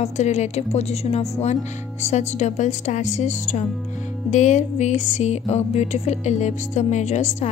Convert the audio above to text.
Of the relative position of one such double star system. There we see a beautiful ellipse, the major star.